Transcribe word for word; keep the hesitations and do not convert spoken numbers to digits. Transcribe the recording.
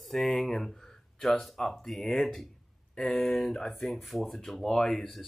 Thing and just up the ante. And I think fourth of July is this.